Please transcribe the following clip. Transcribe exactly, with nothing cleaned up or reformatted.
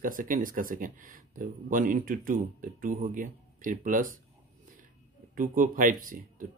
इसका सेकेंड इसका सेकेंड, तो one into two तो टू हो गया, फिर प्लस टू को फाइव से तो।